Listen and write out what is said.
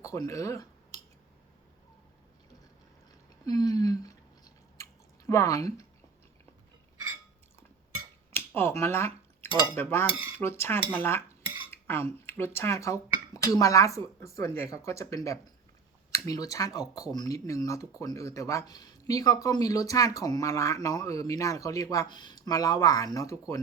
คนเออ หวาน ออกมะระออกแบบว่ารสชาติมะระ รสชาติเขาคือมะระส่วนใหญ่เขาก็จะเป็นแบบ มีรสชาติออกขมนิดนึงเนาะทุกคนเออแต่ว่านี่เขาก็มีรสชาติของมะระเนาะเออมีหน้าเขาเรียกว่ามะระหวานเนาะทุกคน